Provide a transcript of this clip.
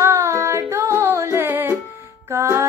डोले।